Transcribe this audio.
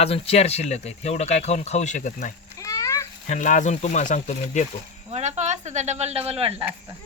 अजून चार शिल्लक आहेत. एवढं काय खाऊन खाऊ शकत नाही. ह्यांना अजून तुम्हाला सांगतो मी देतो. वडापाव असता तर डबल डबल वाढला असता.